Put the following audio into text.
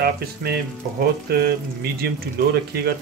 आप इसमें बहुत medium to low रखिएगा।